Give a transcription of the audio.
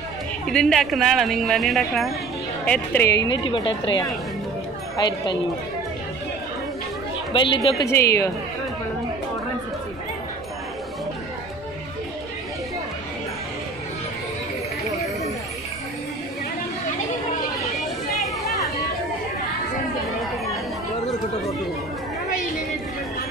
ഇതുണ്ടാക്കുന്നതാണോ നിങ്ങൾ തന്നെ ഉണ്ടാക്കണ? എത്രയാ ഈ നെറ്റിപ്പട്ട? എത്രയാ? 1500. വലുതൊക്കെ ചെയ്യുമോ?